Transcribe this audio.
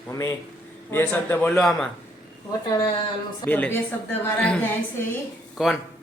Mummy, બે શબ્દ બોલો આમાં. વટાણાનું બે શબ્દ વાળા જાય છે ઈ. કોણ?